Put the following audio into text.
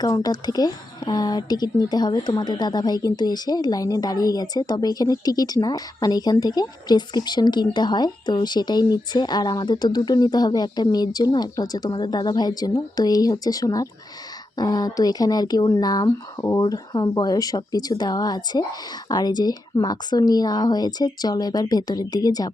Counter থেকে ticket নিতে হবে। তোমাদের দাদাভাই কিন্তু এসে লাইনে দাঁড়িয়ে গেছে। তবে এখানে টিকিট না, মানে এখান থেকে প্রেসক্রিপশন কিনতে হয়, তো সেটাই নিচ্ছে। আর আমাদের তো দুটো নিতে হবে, একটা মেয়ের জন্য, একটা হচ্ছে তোমাদের দাদাভাইয়ের জন্য। তো এই হচ্ছে সোনার। তো এখানে আর কি ওর নাম, ওর বয়স সব কিছু দেওয়া আছে। আর এই যে মাস্কও নিয়ে নেওয়া হয়েছে। চলো এবার ভেতরের দিকে যাব।